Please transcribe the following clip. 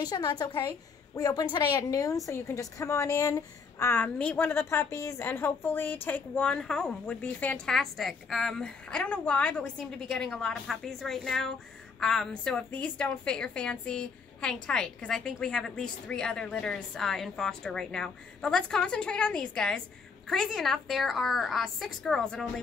That's okay. We open today at noon, so you can just come on in, meet one of the puppies, and hopefully take one home. Would be fantastic. I don't know why, but we seem to be getting a lot of puppies right now. So if these don't fit your fancy, hang tight, because I think we have at least 3 other litters in foster right now. But let's concentrate on these guys. Crazy enough, there are 6 girls and only